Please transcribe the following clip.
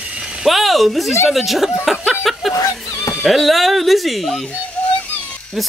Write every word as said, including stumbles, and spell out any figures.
Whoa, Lizzie's done the jump. Hello, Lizzie. This